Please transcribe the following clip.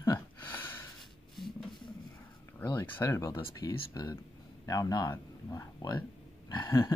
Really excited about this piece, but now I'm not. What?